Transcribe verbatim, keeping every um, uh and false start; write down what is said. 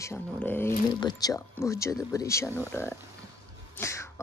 परेशान हो रहा है ये मेरा बच्चा, बहुत ज़्यादा परेशान हो रहा है।